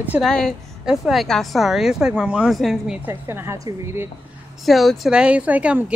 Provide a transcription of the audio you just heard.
Today, it's like, I'm sorry, it's like my mom sends me a text and I have to read it. So today, it's like I'm